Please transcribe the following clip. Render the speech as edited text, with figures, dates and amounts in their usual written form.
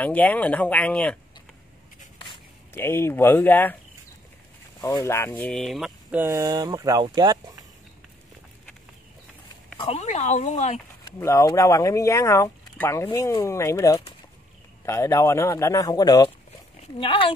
Ăn dán là nó không có ăn nha. Chạy bự ra. Thôi làm gì mất rầu chết. Khổng lồ luôn rồi. Khổng lồ đâu bằng cái miếng dán không? Bằng cái miếng này mới được. Trời ơi, đâu nó đã nó không có được. Nhỏ hơn.